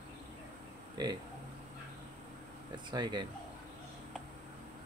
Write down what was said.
Okay, let's try again.